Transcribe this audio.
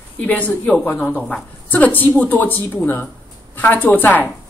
一边是右冠状动脉。这个肌部多肌部呢，它就在。